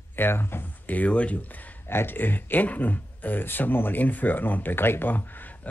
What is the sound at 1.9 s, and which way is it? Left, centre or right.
A man's voice, left.